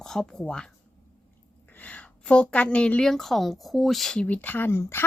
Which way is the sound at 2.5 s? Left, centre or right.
Left.